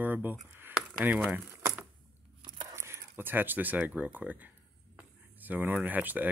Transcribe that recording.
Adorable. Anyway, let's hatch this egg real quick. So in order to hatch the